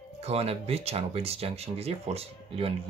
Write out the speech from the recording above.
ከሆነ ብቻ ነው በ disjunction ጊዜ false ሊሆን።